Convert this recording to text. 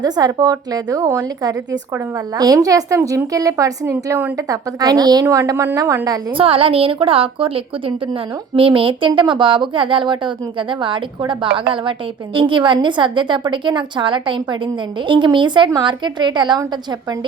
సరిపోవట్లేదు only curry తీసుకోవడం వల్ల. ఏం చేస్తాం, జిమ్ కి వెళ్ళే పర్సన్ ఇంట్లో ఉంటే తప్పదు, ఆయన ఏం వండమన్నా వండాలి. సో అలా నేను కూడా ఆకుకూరలు ఎక్కువ తింటున్నాను. మేము ఏది తింటే మా బాబుకి అదే అలవాటు అవుతుంది కదా, వాడికి కూడా బాగా అలవాటు అయిపోయింది. ఇంక ఇవన్నీ సర్దేటప్పటికే నాకు చాలా టైం పడిందండి. ఇంక మీ side market rate ఎలా ఉంటుందో చెప్పండి.